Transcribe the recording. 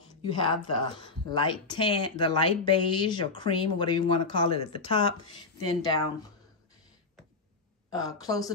You have the light tan, the light beige or cream, or whatever you want to call it at the top, then down closer.